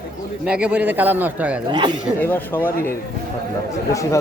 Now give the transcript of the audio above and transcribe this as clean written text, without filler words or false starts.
ম্যাগে পরে কালার নষ্ট হয়ে গেছে 29। এবার সবারই পাতলা হচ্ছে বেশিরভাগ।